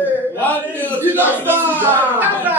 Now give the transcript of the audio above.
1-0. You don't.